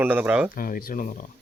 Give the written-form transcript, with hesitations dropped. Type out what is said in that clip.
കൊണ്ടുവന്ന പ്രാവ്? ആ, തിരിച്ചുകൊണ്ടുവന്ന പ്രാവ്.